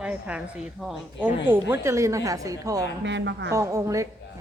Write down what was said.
ช่ฐานสีทอง องค์ปู่มุจลินนะคะสีทอง แม่นบ่ค่ะ ทององค์เล็ก